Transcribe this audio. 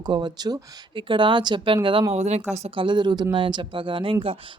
కోవచ్చు. ఇక్కడ చెప్పాను కదా, మా వదినకి కాస్త కళ్ళు తిరుగుతున్నాయని చెప్పగానే ఇంకా.